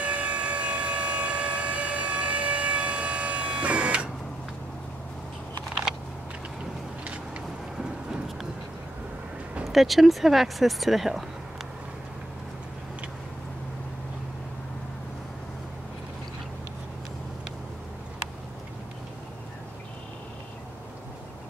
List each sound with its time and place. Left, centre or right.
0.0 s siren: centre
7.7 s vehicle: centre
9.7 s speech: centre